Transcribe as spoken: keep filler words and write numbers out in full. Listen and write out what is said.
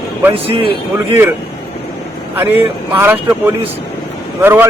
बनशी मुलगीर आणि महाराष्ट्र पोलीस नरवाळ.